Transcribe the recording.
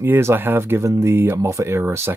Years I have given the Moffat era a second.